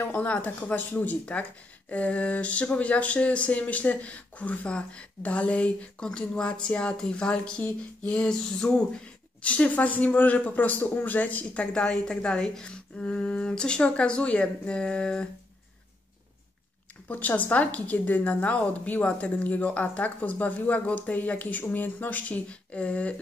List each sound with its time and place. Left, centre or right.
0.1 s speech: left
6.0 s a sound: centre
9.4 s speech: left
17.1 s speech: left